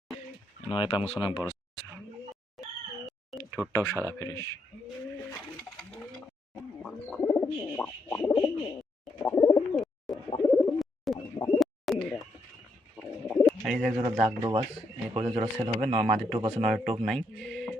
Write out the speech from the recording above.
নয় পামুস অনেক বড়, ঠোঁটটাও সাদা ফ্রেশ। আর এই যে এক জোড়া দাগ দোবাস, এই কবুতর জোড়া সেল হবে। নয় মাদির টোপ আছে, নয়ের টোপ নাই।